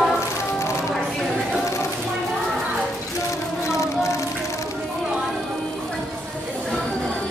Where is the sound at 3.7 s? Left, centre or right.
Left.